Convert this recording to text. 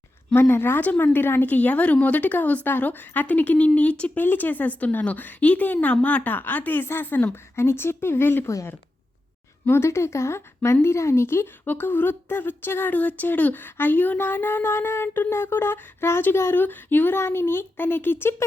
మన రాజమందిరానికి ఎవరు మొదటగా వస్తారో అతనికి నిన్ను ఇచ్చి పెళ్లి చేసేస్తున్నాను. ఇదే నా మాట, అదే శాసనం అని చెప్పి వెళ్ళిపోయారు. మొదటగా మందిరానికి ఒక వృద్ధ బిచ్చగాడు వచ్చాడు. అయ్యో నానా నానా అంటున్నా కూడా రాజుగారు యువరాణిని తనకిచ్చి